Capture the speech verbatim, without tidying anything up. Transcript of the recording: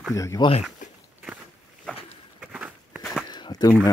Kuidagi vahelt. Tõmme.